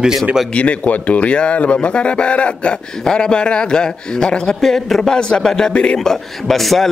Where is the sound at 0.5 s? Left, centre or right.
Left.